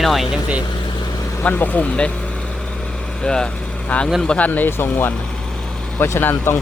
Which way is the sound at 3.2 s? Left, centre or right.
Centre.